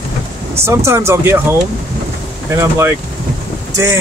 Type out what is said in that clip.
Sometimes I'll get home and I'm like, dang.